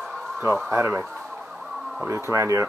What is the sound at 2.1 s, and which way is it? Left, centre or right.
Speech, right.